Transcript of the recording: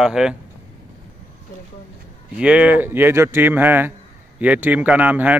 है। ये जो टीम है, ये टीम का नाम है।